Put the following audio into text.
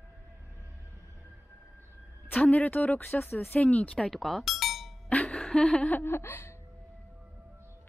チャンネル登録者数1000人行きたいとか。